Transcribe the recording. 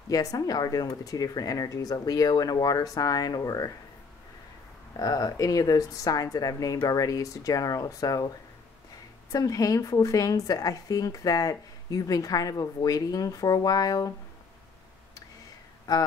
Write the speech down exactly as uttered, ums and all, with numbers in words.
Yeah, some of y'all are dealing with the two different energies, a Leo and a water sign, or uh, any of those signs that I've named already is general. So some painful things that I think that you've been kind of avoiding for a while.